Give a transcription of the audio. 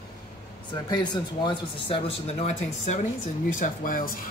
So Peterson's Wines was established in the 1970s in New South Wales.